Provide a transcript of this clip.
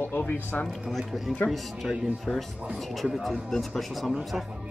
Ovi Sun. I like to increase, targeting first, to tribute to then special summon himself.